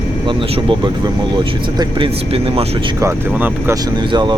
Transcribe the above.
Головне, що бобик вимолочується. Так, в принципі, нема що чекати. Вона поки що не взяла.